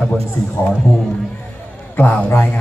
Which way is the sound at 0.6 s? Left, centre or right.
Left.